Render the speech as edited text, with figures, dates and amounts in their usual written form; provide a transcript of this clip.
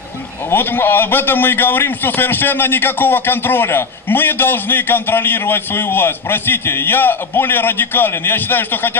Вот об этом мы и говорим, что совершенно никакого контроля. Мы должны контролировать свою власть. Простите, я более радикален. Я считаю, что хотя